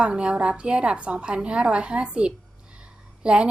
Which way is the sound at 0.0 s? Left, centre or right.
Centre.